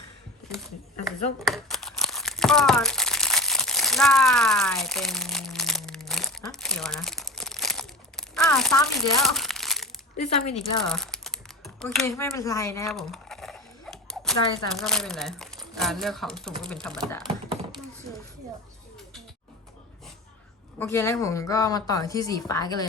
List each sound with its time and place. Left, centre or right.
1.0 s crumpling: centre
10.8 s speech: centre
17.2 s thunk: centre
20.7 s a woman's voice: centre